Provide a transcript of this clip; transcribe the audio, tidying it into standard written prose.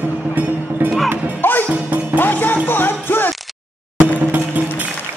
哎，华夏国安出来。